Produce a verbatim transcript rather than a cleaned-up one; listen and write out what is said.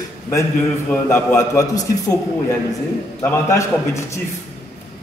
Main-d'œuvre, laboratoire, tout ce qu'il faut pour réaliser. L'avantage compétitif.